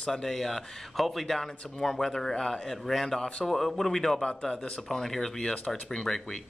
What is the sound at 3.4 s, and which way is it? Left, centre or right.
Speech, centre.